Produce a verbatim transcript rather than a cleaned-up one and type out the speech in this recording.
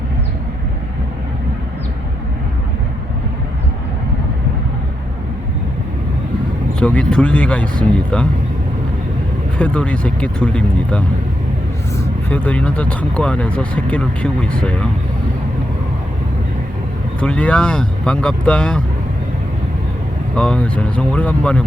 저기 둘리가 있습니다. 회돌이 새끼 둘리입니다. 회돌이는 저 창고 안에서 새끼를 키우고 있어요. 둘리야, 반갑다. 아, 저 녀석 오래간만에.